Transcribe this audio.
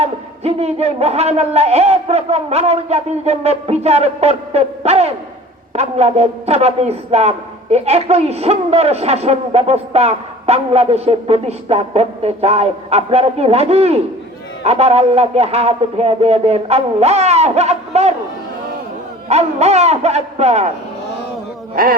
যিনি যে মহান আল্লাহ একরকম মানব জাতির জন্য বিচার করতে পারেন, বাংলাদেশ জামাতে ইসলাম একই সুন্দর শাসন ব্যবস্থা বাংলাদেশে প্রতিষ্ঠা করতে চায়। আপনারা কি রাজি? আবার আল্লাহকে হাত উঠে দিয়ে দেন, আল্লাহু আকবার, আল্লাহু আকবার। হ্যাঁ।